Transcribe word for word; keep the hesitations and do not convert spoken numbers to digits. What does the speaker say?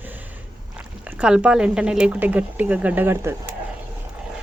కలపాలి వెంటనే, లేకుంటే గట్టిగా గడ్డ కడుతుంది.